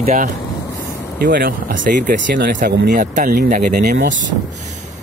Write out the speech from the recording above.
Y bueno, a seguir creciendo en esta comunidad tan linda que tenemos.